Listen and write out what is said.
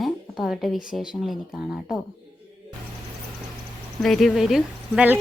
അപ്പോൾ അവരുടെ വിശേഷങ്ങൾ ഇനി കാണാം കേട്ടോ. വരൂ വരൂ.